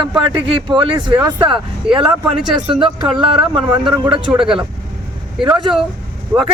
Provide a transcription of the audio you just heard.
పార్టీకి పోలీస్ వ్యవస్థ ఎలా పనిచేస్తుందో కళ్ళారా మనం అందరం కూడా చూడగలం. ఈరోజు ఒక